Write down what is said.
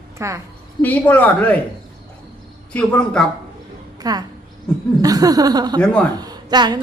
ค่ะ หนีบ่รอดเลยชื่อบ่ต้องกลับ ค่ะ เห็นบ่ จ้า.